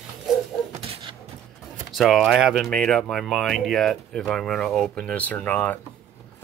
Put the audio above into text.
So I haven't made up my mind yet if I'm going to open this or not.